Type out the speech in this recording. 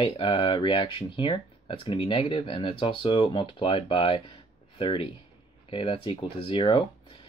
Reaction here, that's going to be negative, and that's also multiplied by 30. Okay, that's equal to 0.